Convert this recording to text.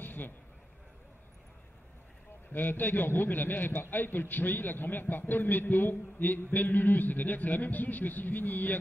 Tiger Groom, et la mère est par Apple Tree, la grand-mère par Olmeto et Belle Lulu. C'est-à-dire que c'est la même souche que Sylvie à